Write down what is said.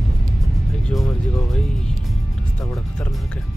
भाई जो मर्जी कहो भाई, रास्ता बड़ा खतरनाक है।